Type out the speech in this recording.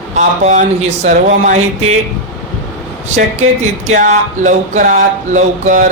आपण ही सर्व माहिती शक्य तितक्या लवकरात लवकर.